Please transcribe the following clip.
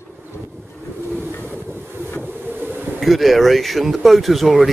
Good aeration. The boat has already